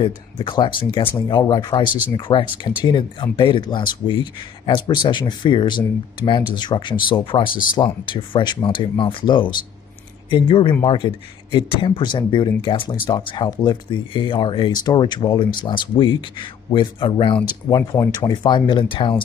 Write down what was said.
The collapse in gasoline outright prices and cracks continued unabated last week as recession fears and demand destruction saw prices slump to fresh multi-month lows. In European market, a 10% build in gasoline stocks helped lift the ARA storage volumes last week, with around 1.25 million tons.